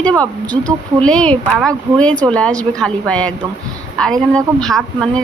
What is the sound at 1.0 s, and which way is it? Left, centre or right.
Speech, centre.